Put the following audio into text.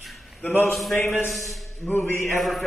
The most famous movie ever.